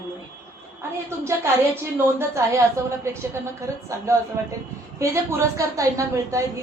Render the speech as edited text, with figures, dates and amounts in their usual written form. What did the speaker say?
आणि हे तुमच्या कार्याची नोंदच आहे असं मला प्रेक्षकांना खरंच सांगावं असं वाटेल. हे जे पुरस्कार ताईंना मिळत आहेत, ही